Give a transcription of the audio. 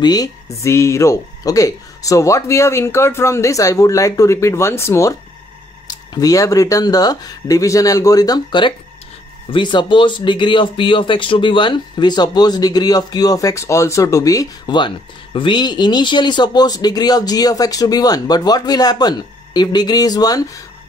Be 0. Okay, so what we have incurred from this, I would like to repeat once more. We have written the division algorithm, correct? We suppose degree of p of x to be 1, we suppose degree of q of x also to be 1. We initially suppose degree of g of x to be 1, but what will happen if degree is 1?